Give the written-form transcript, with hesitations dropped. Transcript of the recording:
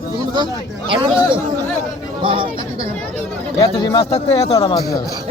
এত মাছ থাকতে এত মাছ।